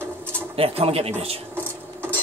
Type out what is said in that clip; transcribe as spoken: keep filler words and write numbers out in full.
Yeah, come and get me, bitch.